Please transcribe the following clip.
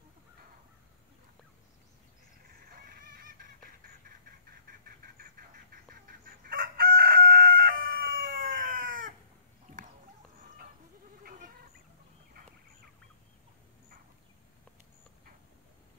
(no speech)